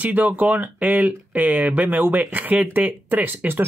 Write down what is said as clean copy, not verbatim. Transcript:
Con el BMW GT3. Esto es